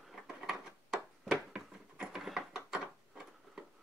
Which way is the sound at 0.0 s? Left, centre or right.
Centre.